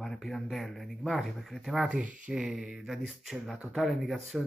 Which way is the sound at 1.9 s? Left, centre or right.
Right.